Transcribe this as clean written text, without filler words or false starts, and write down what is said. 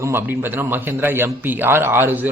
அப்படின்னு பார்த்தீங்கன்னா மஹிந்திரா MPR 60.